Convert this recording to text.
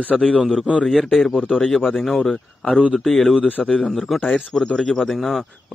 சதவீதம் வந்திருக்கும். Rear tyre பொறுத்த வரைக்கும் பார்த்தீங்கன்னா ஒரு 60 to 70% வந்திருக்கும். டயர்ஸ் பொறுத்த வரைக்கும் பார்த்தீங்கன்னா